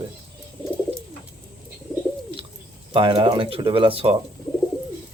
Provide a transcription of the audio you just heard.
পায়রা অনেক ছোটোবেলার শখ।